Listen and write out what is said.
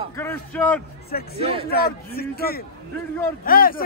Christian. Section.